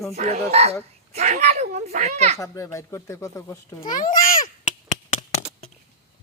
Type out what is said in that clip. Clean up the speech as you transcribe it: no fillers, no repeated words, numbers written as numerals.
প্রিয় দর্শক, একটা সাবড়ে বাইর করতে কত কষ্ট হলো।